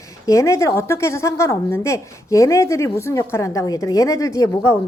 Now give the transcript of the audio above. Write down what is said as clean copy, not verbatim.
얘네들 어떻게 해서 상관없는데 얘네들이 무슨 역할을 한다고 얘들아? 얘네들 뒤에 뭐가 온다?